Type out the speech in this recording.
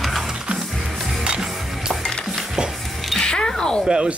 How? That was